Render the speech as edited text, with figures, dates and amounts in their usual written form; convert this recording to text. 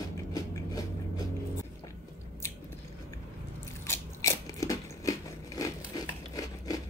(no speech)